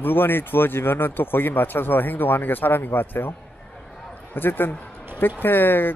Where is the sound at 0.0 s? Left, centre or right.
Left.